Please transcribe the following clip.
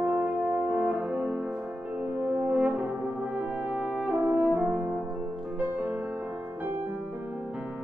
(no speech)